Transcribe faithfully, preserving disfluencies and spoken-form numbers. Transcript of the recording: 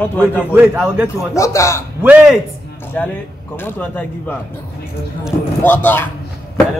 Wait, wait, wait, I will get you water. Water. Wait! Charlie, come on water, give am. Water. Charlie.